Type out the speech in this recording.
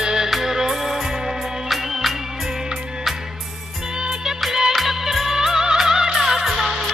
ងរំ ជាភ្លេងទឹកក្រដល់ភ្នំ។